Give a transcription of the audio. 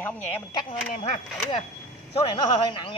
Không nhẹ mình cắt anh em ha. Thử số này nó hơi nặng.